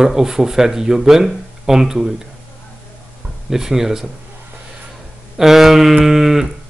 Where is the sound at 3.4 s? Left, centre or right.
Centre.